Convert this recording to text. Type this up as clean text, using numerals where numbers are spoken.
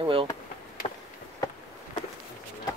I will.